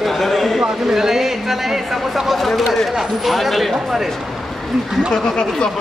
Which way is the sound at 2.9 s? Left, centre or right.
Centre.